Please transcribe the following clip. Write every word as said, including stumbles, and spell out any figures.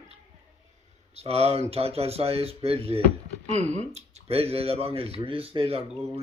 Sangithatha saya esibhedlela. Mhm. Esibhedlela bangedlulisela.